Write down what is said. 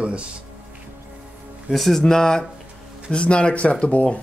This is not acceptable.